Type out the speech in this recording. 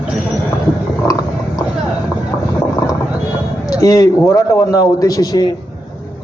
ಈ ಹೋರಾಟವನ್ನು ಉದ್ದೇಶಿಸಿ.